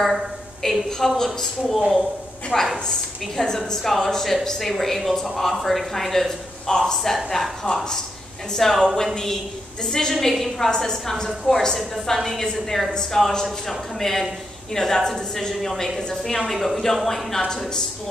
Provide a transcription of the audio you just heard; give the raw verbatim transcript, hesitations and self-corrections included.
A public school price because of the scholarships they were able to offer to kind of offset that cost. And so when the decision-making process comes, of course, if the funding isn't there, if the scholarships don't come in, you know, that's a decision you'll make as a family, but we don't want you not to explore.